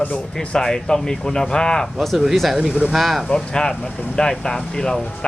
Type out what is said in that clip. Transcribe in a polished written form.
สดุที่ใส่ต้องมีคุณภาพ วัสดุที่ใส่ต้องมีคุณภาพ รสชาติมันถึงได้ตามที่เรา